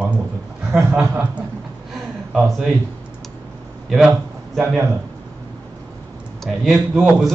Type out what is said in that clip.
还我的。好，所以有没有这样亮的？哎，因为如果不是。